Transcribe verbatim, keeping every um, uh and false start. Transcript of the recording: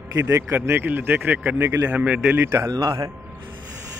की देख करने के लिए देख रेख करने के लिए हमें डेली टहलना है।